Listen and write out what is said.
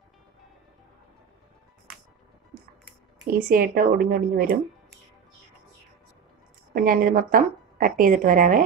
Easy ആയിട്ട് ഒടിഞ്ഞൊടിഞ്ഞ് വരും. അപ്പം ഞാനിത് മൊത്തം കട്ട് ചെയ്തിട്ട് വരാവേ.